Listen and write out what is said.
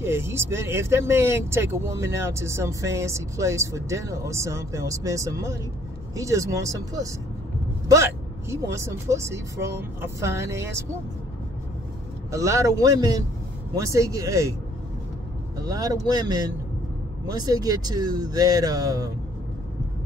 Yeah, he spent. If that man take a woman out to some fancy place for dinner or something or spend some money, he just wants some pussy. But he wants some pussy from a fine ass woman. A lot of women, once they get, hey, a lot of women, once they get to that